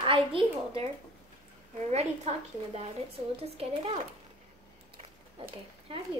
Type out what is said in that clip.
ID holder. We're already talking about it, so we'll just get it out. Okay, how do you